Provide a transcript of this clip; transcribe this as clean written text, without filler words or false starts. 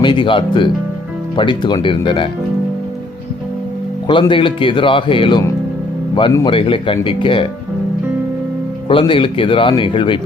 அமைதி காத்து படித்து கொண்டிருந்தன. குழந்தைகளுக்கு எதிராக எழும் வன்முறைகளை கண்டிக்க குழந்தைகளுக்கு எதிரான நிகழ்வை.